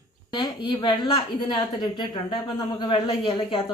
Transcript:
പിന്നെ ഈ വെള്ള ഇതിനകത്ത് ഇട്ടിട്ടുണ്ട്. അപ്പം നമുക്ക് വെള്ള ഈ ഇലക്കകത്ത്.